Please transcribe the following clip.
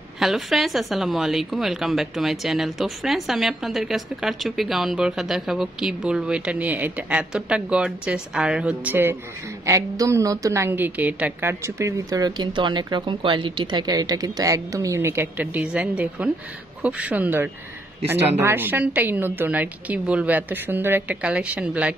Hello friends, আসসালামু আলাইকুম, welcome back to my channel. তো ফ্রেন্ডস, আমি আপনাদের কাছে কারচুপি গাউন বোরখা দেখাবো। কি বলবো এটা নিয়ে, এটা এতটা গর্জেস আর হচ্ছে একদম নতুন আঙ্গিকে। এটা কারচুপির ভিতরেও কিন্তু অনেক রকম কোয়ালিটি থাকে, আর এটা কিন্তু একদম ইউনিক একটা ডিজাইন। দেখুন খুব সুন্দর, মানে ভার্সনটাই নতুন আর কি, কি বলবো, এত সুন্দর একটা কালেকশন ব্ল্যাক।